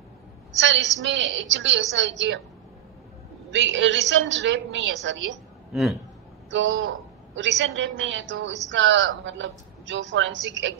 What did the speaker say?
Sir, इसमें actually ऐसा है कि रिसेंट रेप नहीं है सर ये। तो रिसेंट रेप नहीं है तो इसका मतलब जो फोरेंसिक